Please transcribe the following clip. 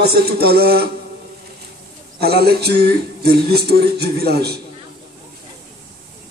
Passer tout à l'heure à la lecture de l'historique du village.